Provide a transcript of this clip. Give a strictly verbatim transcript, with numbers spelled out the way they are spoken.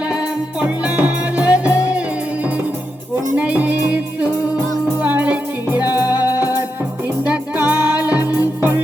பொல்லாதது, உன்னை இயேசு அழைக்கிறார். இந்த காலம்.